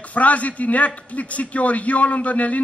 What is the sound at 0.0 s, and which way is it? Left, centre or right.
A man's voice, left.